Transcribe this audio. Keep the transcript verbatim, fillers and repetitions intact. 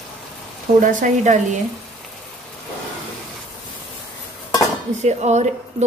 थोड़ा सा ही डालिए। इसे और दो।